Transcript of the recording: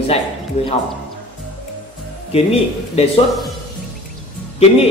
Dạy, người học. Kiến nghị, đề xuất. Kiến nghị.